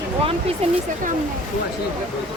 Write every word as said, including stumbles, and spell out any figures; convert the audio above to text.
One পিসের নিচে কাম নেই।